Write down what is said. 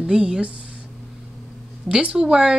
This will work.